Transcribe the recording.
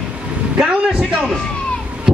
गाउन सिकाउनुहोस्।